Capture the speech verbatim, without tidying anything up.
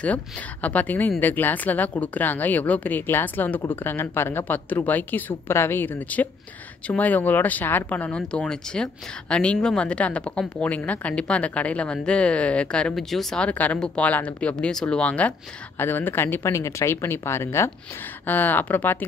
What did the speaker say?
பார்த்திங்கன்னா இந்த கிளாஸில் தான் கொடுக்குறாங்க. எவ்வளோ பெரிய கிளாஸில் வந்து கொடுக்குறாங்கன்னு பாருங்கள். பத்து ரூபாய்க்கு சூப்பராகவே இருந்துச்சு. சும்மா இது உங்களோட ஷேர் பண்ணணும்னு தோணுச்சு. நீங்களும் வந்துட்டு அந்த பக்கம் போனீங்கன்னா கண்டிப்பாக அந்த கடையில் வந்து கரும்பு ஜூஸ் ஆறு கரும்பு பால் அந்த அப்படி அப்படின்னு சொல்லுவாங்க. அது வந்து கண்டிப்பாக நீங்கள் ட்ரை பண்ணி பாருங்கள். அப்புறம் பார்த்திங்க.